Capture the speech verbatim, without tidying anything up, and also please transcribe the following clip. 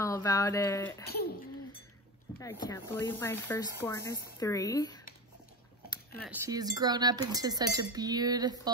All about it. I can't believe my firstborn is three. And that she's grown up into such a beautiful